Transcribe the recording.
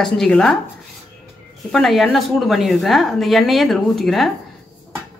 பிசைஞ்சிக்கலாம். இப்போ நான் எண்ணெய் சூடு பண்ணியிருக்கேன். அந்த எண்ணெயே இதில் ஊற்றிக்கிறேன்.